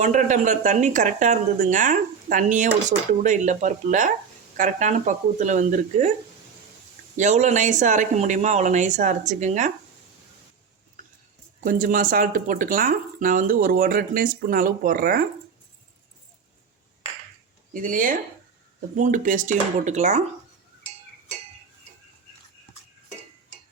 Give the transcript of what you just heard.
1.5 tumbler தண்ணி கரெக்டாக இருந்ததுங்க. தண்ணியே ஒரு சொட்டு கூட இல்லை பருப்பில். கரெக்டான பக்குவத்தில் வந்திருக்கு. எவ்வளோ நைஸாக அரைக்க முடியுமோ அவ்வளோ நைஸாக அரைச்சிக்கோங்க. கொஞ்சமாக சால்ட்டு போட்டுக்கலாம். நான் வந்து ஒரு 1.5 டீஸ்பூன் அளவு போடுறேன். இதுலேயே இந்த பூண்டு பேஸ்ட்டையும் போட்டுக்கலாம்.